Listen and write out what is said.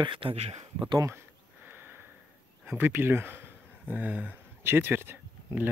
Также потом выпилю четверть для.